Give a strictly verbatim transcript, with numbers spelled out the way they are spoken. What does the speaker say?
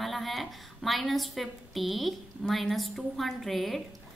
वाला है minus fifty minus two hundred.